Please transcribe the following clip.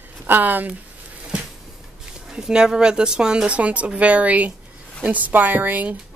If you've never read this one, this one's very inspiring.